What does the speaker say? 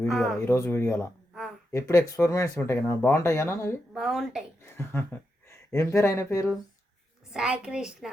వీడియోలో, ఈరోజు వీడియోలో ఎప్పుడు ఎక్స్పెరిమెంట్స్ ఉంటాయి కదా, బాగుంటాయి కదా అవి? బాగుంటాయి. ఏం పేరు ఆయన పేరు? సాయికృష్ణ.